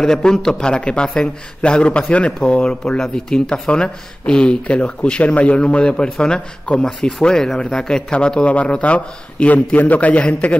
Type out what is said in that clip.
De puntos para que pasen las agrupaciones por las distintas zonas y que lo escuche el mayor número de personas, como así fue. La verdad que estaba todo abarrotado y entiendo que haya gente que